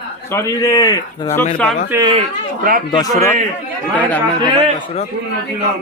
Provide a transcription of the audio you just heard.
শরীরে সুখ রামের বাবা শান্তি প্রাপ্তি দশরথ, করে মায়ের এটা রামের বাবা কাছে দশরথ। পূর্ণ দিলাম।